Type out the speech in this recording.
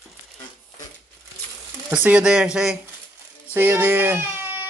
See you there, say. See you there.